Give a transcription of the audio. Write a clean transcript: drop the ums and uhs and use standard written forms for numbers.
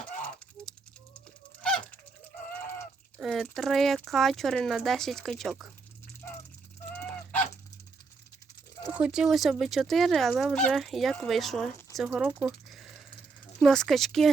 Три качури на 10 качок. Хотілося б 4, але вже як вийшло. Цього року у нас качки.